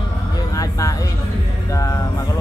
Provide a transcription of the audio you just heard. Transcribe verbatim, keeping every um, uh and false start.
យើងអាចបានអីតែមួយគីឡូ។